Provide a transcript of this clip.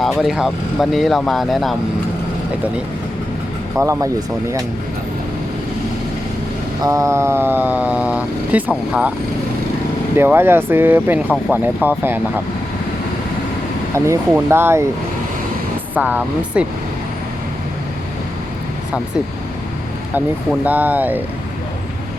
สวัสดีครับ วันนี้เรามาแนะนำไอ้ตัวนี้ เพราะเรามาอยู่โซนนี้กัน ที่ส่องพระ เดี๋ยวว่าจะซื้อเป็นของขวัญให้พ่อแฟนนะครับ อันนี้คูณได้30 30อันนี้คูณได้